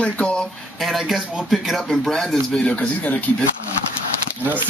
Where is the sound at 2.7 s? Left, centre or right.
Left.